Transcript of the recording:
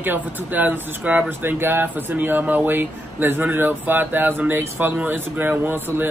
Thank y'all for 2,000 subscribers. Thank God for sending y'all my way. Let's run it up 5,000 next. Follow me on Instagram, One Celeb.